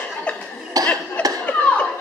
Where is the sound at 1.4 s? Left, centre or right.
Left.